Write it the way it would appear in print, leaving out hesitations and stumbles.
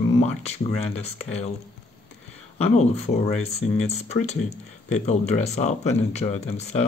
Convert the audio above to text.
Much grander scale. I'm all for racing, it's pretty. People dress up and enjoy themselves.